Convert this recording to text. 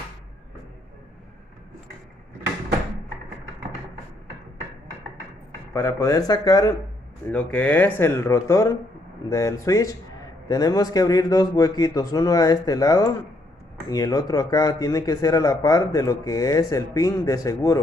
Para poder sacar lo que es el rotor del switch, tenemos que abrir dos huequitos, uno a este lado y el otro acá. Tiene que ser a la par de lo que es el pin de seguro.